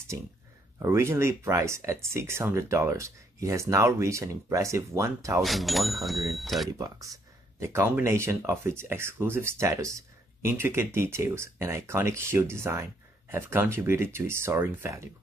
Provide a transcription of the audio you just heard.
Originally priced at $600, it has now reached an impressive $1,130. The combination of its exclusive status, intricate details, and iconic shield design have contributed to its soaring value.